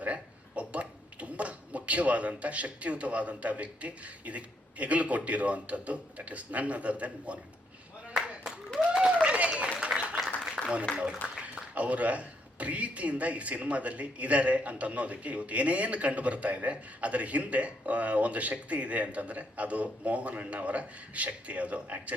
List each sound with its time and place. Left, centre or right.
0.0 s speech: right
8.8 s a sound: centre
9.2 s applause: right
9.9 s applause: centre
10.6 s a sound: centre
10.9 s speech: centre
11.3 s speech: right